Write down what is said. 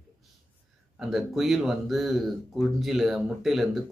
அந்த குயில் வந்து குஞ்சில் முட்டையிலேருந்து.